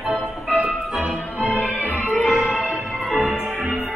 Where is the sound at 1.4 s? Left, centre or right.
Right.